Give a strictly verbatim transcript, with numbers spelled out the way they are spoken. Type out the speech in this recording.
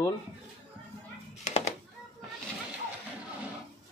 Roll.